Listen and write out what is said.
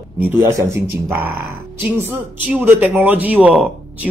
你都要相信金吧。金是旧的 technology 哦。旧。